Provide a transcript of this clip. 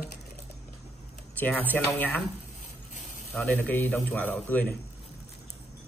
Chè hạt sen long nhãn. Đó, đây là cây đông trùng hạ thảo tươi này.